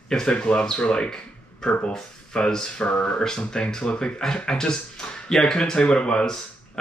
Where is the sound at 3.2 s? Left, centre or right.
Centre.